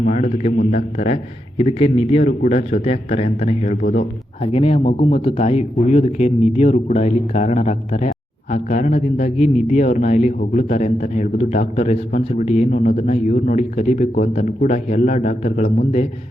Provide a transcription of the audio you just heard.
ಮಾಡೋದಕ್ಕೆ ಮುಂದಾಗ್ತಾರೆ. ಇದಕ್ಕೆ ನಿಧಿಯವರು ಕೂಡ ಜೊತೆ ಆಗ್ತಾರೆ ಅಂತಲೇ ಹೇಳ್ಬೋದು. ಹಾಗೆಯೇ ಆ ಮಗು ಮತ್ತು ತಾಯಿ ಉಳಿಯೋದಕ್ಕೆ ನಿಧಿಯವರು ಕೂಡ ಇಲ್ಲಿ ಕಾರಣರಾಗ್ತಾರೆ. ಆ ಕಾರಣದಿಂದಾಗಿ ನಿಧಿ ಅವ್ರನ್ನ ಇಲ್ಲಿ ಹೊಗಳುತ್ತಾರೆ ಅಂತಲೇ ಹೇಳ್ಬೋದು. ಡಾಕ್ಟರ್ ರೆಸ್ಪಾನ್ಸಿಬಿಲಿಟಿ ಏನು ಅನ್ನೋದನ್ನು ಇವ್ರು ನೋಡಿ ಕಲಿಬೇಕು ಅಂತಲೂ ಕೂಡ ಎಲ್ಲ ಡಾಕ್ಟರ್ಗಳ ಮುಂದೆ.